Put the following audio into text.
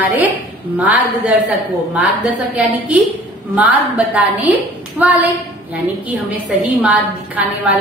हमारे मार्गदर्शक हो। मार्गदर्शक यानी कि मार्ग बताने वाले, यानी कि हमें सही मार्ग दिखाने वाले।